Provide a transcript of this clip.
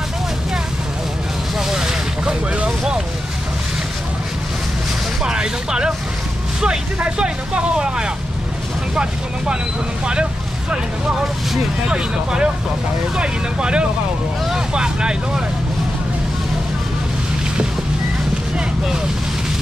等我一下。 200块来，看过了看无？200来，200了。帅鱼这台帅鱼200块无人爱啊？200一斤，200两斤，200了。帅鱼200块了，帅鱼200了，帅鱼200了，200来，攞来。